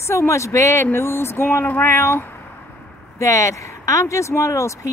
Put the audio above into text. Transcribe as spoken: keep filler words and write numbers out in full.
So much bad news going around that I'm just one of those people.